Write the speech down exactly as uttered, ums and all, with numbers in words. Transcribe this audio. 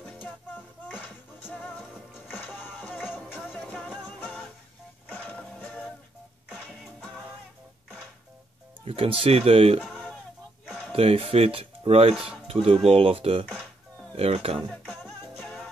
You can see they, they fit right to the wall of the air can.